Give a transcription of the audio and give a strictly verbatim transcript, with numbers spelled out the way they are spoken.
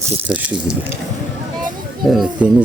Taşı gibi. Evet, deniz.